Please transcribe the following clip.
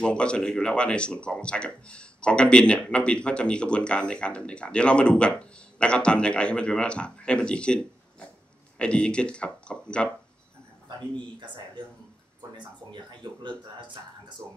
วงก็เสนออยู่แล้วว่าในส่วนของสาย ของการบินเนี่ยนักบินก็จะมีกระบวนการในการดำเนินการเดี๋ยวเรามาดูกันนะครับทำอย่างไรให้มันเป็นมาตรฐานให้มันดีขึ้น ให้ดียิ่งขึ้นครับขอบคุณครับ ตอนนี้มีกระแสเรื่องคนในสังคมอยากให้ยกเลิกทัศนศึกษาทางกระทรวง